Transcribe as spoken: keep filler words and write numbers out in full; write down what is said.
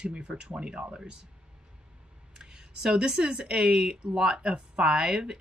To me for twenty dollars. So this is a lot of five.